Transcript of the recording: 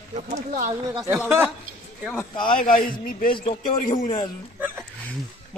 काय गाईज, मी बेस डोक्यावर घेऊन आहे अजून.